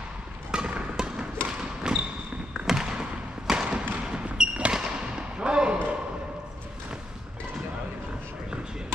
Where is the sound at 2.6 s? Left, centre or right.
Centre.